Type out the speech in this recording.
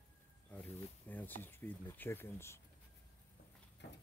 Out here with Nancy's feeding the chickens.